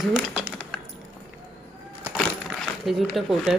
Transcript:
খেজুরটা কৌটায়।